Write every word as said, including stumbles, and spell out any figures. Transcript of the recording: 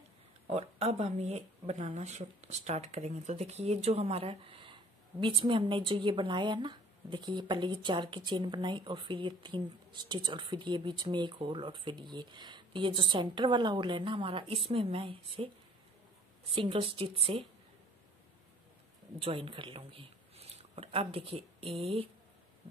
और अब हम ये बनाना स्टार्ट करेंगे। तो देखिए ये जो हमारा बीच में हमने जो ये बनाया है ना, देखिए ये पहले ये चार की चेन बनाई और फिर ये तीन स्टिच और फिर ये बीच में एक होल और फिर ये तो ये जो सेंटर वाला होल है ना हमारा, इसमें मैं इसे सिंगल स्टिच से ज्वाइन कर लूंगी। और अब देखिए एक।